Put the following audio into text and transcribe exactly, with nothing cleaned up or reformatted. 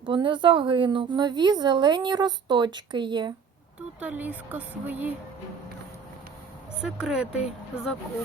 Бо не загинув. Нові зелені росточки є. Тут Аліска свої секрети закопує.